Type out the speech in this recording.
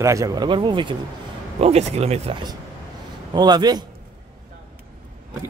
Agora vamos ver essa quilometragem. Vamos lá ver?